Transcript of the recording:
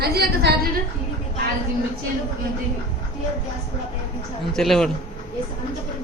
అది ఒకసారి చూడు. అది మిర్చి. తెల్లవాడు.